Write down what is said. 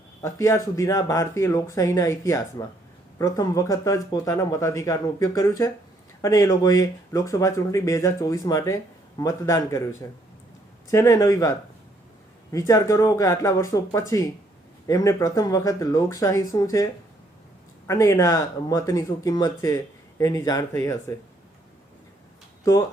અત્યાર સુધીના ભારતીય લોકશાહીના ઇતિહાસમાં પ્રથમ વખત જ પોતાના મતાધિકારનો ઉપયોગ કર્યું છે અને એ લોકોએ લોકસભા ચૂંટણી 2024 માટે મતદાન કર્યું છે. છે ને નવી વાત? વિચાર કરો કે આટલા વર્ષો પછી એમને પ્રથમ વખત લોકશાહી શું છે અને એના મતની શું કિંમત છે એની જાણ થઈ હશે. તો.